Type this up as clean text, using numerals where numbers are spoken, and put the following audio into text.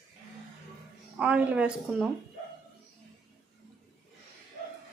Oil వేసుకుందాం.